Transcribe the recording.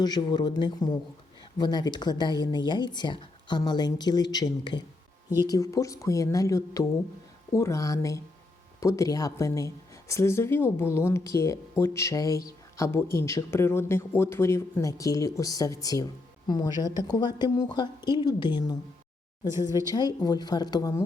Живородних мух. Вона відкладає не яйця, а маленькі личинки, які впорскує на льоту, у рани, подряпини, слизові оболонки очей або інших природних отворів на тілі у ссавців. Може атакувати муха і людину. Зазвичай вольфартова муха.